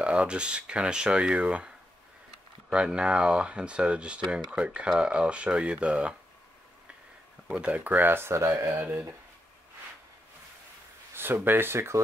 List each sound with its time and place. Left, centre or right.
0.0 s speech: centre
2.7 s speech: centre
7.6 s speech: right
8.7 s speech: right
11.1 s speech: right